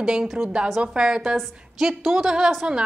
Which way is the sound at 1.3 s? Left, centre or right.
Centre.